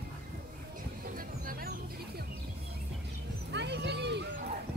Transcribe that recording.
Allez Julie.